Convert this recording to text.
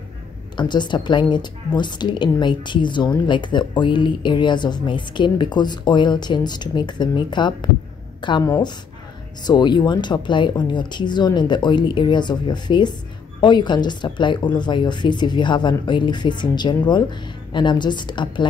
I'm just applying it mostly in my T-zone, like the oily areas of my skin, because oil tends to make the makeup come off. So you want to apply on your T-zone and the oily areas of your face, or you can just apply all over your face if you have an oily face in general. And I'm just applying.